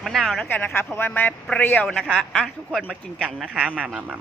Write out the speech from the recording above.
มะนาวแล้วกันนะคะ เพราะว่าแม่เปรี้ยวนะคะอ่ะทุกคนมากินกันนะคะ มามามา